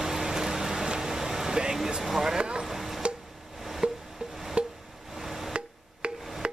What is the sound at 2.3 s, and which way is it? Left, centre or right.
Vehicle, right.